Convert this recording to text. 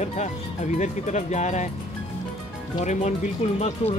था, अब इधर की तरफ जा रहा है। डोरेमोन बिल्कुल मस्त उड़।